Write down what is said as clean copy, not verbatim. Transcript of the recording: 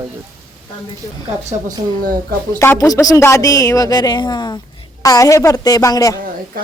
तांब्याच्या कापसापासून कापूस. कापूस पासून गादी वगैरे. हा, हे भरते बांगड्या. हा.